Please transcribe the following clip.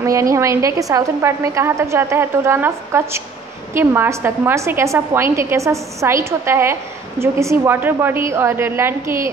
यानी हमारे इंडिया के साउथर्न पार्ट में कहाँ तक जाता है, तो रन ऑफ कच्छ के मार्स तक। मार्स एक ऐसा पॉइंट, एक ऐसा साइट होता है जो किसी वाटर बॉडी और लैंड के।